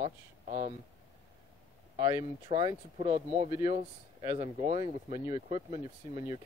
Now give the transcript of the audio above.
Much. I'm trying to put out more videos as I'm going with my new equipment. You've seen my new